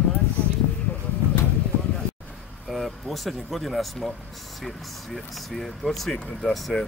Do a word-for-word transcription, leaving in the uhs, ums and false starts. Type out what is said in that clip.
Posljednjih godina smo svjedoci da se